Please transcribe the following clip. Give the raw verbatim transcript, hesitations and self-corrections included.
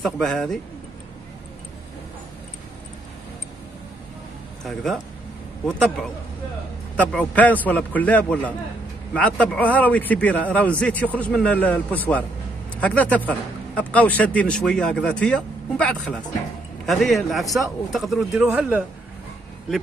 الثقبه هذه هكذا، وطبعوا طبعوا pince ولا بكلاب ولا مع طبعوها راهو يتليبيرا، راهو الزيت يخرج من ال poussoir هكذا تبقى. ابقاو شادين شوية هكذا تيا ومن بعد خلاص. هذه العفسة وتقدروا ديروها.